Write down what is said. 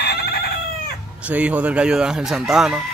Ese hijo del gallo de Ángel Santana.